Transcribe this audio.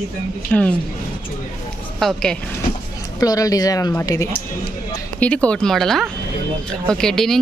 Okay, floral design అనమాట ఇది. ఇది కోట్ మోడలా? Okay, denim.